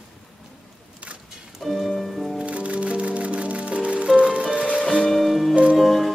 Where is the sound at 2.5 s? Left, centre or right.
Right.